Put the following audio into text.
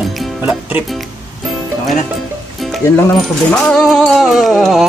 Wala, trip. Okay na. Yan lang naman problema. Ah!